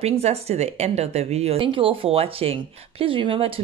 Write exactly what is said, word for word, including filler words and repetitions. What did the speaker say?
Brings us to the end of the video. Thank you all for watching. Please remember to